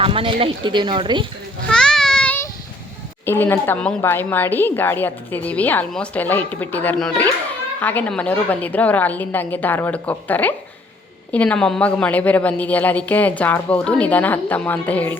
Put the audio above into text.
ಸಾಮಾನೆಲ್ಲ ಇಟ್ಟಿದ್ದೀವಿ ನೋಡ್ರಿ. ಇಲ್ಲಿ ನನ್ನ ತಮ್ಮಂಗೆ ಬಾಯ್ ಮಾಡಿ ಗಾಡಿ ಹತ್ತಿದ್ದೀವಿ. ಆಲ್ಮೋಸ್ಟ್ ಎಲ್ಲ ಇಟ್ಟುಬಿಟ್ಟಿದ್ದಾರೆ ನೋಡ್ರಿ. ಹಾಗೆ ನಮ್ಮ ಮನೆಯವರು ಬಂದಿದ್ದರು, ಅವರು ಅಲ್ಲಿಂದ ಹಂಗೆ ಧಾರವಾಡಕ್ಕೆ ಹೋಗ್ತಾರೆ. ಇನ್ನು ನಮ್ಮ ಅಮ್ಮಗೆ ಮಳೆ ಬೇರೆ ಬಂದಿದೆಯಲ್ಲ, ಅದಕ್ಕೆ ಜಾರ್ಬೋದು, ನಿಧಾನ ಹತ್ತಮ್ಮ ಅಂತ ಹೇಳಿ.